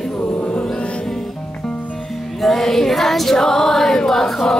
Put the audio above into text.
Ngày tháng trôi qua không.